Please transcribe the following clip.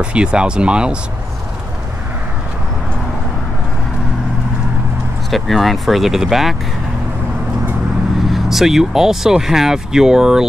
A few thousand miles. Stepping around further to the back. So you also have your